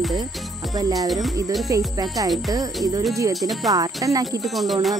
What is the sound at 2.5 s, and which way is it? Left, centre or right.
Speech, right.